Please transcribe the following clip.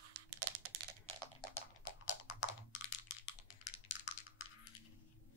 (no speech)